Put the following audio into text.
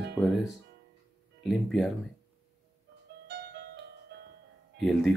Puedes limpiarme. Y él dijo: